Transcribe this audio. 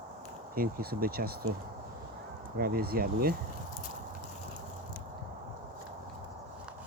Pięknie sobie ciasto prawie zjadły.